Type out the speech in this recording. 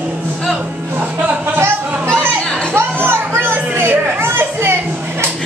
Oh. Go ahead. One more. We're listening. We're listening.